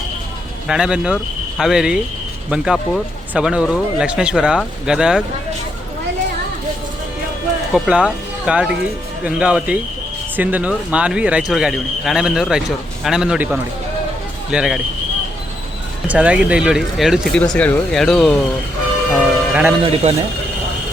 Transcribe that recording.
ರಾಣೆಬೆನ್ನೂರು, ಹಾವೇರಿ, ಬಂಕಾಪುರ್, ಸವಣೂರು, ಲಕ್ಷ್ಮೇಶ್ವರ, ಗದಗ್, ಕೊಪ್ಪಳ, ಕಾರಟಗಿ, ಗಂಗಾವತಿ, ಸಿಂಧನೂರು, ಮಾನ್ವಿ, ರಾಯಚೂರು ಗಾಡಿ ನೋಡಿ. ರಾಣೆಬೆನ್ನೂರು, ರಾಯಚೂರು, ರಾಣೆಬೆನ್ನೂರು ಡಿಪೋ ನೋಡಿ ಇಲ್ಲಿರೋ ಗಾಡಿ. ಅದಾಗಿಂದ ಇಲ್ಲಿ ನೋಡಿ, ಎರಡು ಸಿಟಿ ಬಸ್ಗಳು, ಎರಡು ರಾಣೆಬೆನ್ನೂರು ಡಿಪೋನೇ.